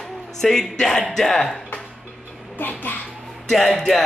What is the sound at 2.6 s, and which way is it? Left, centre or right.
Speech, left.